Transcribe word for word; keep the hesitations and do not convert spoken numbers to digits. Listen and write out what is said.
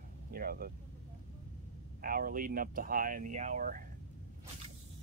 You know, the hour leading up to high and the hour.